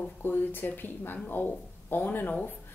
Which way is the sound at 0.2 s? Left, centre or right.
Left.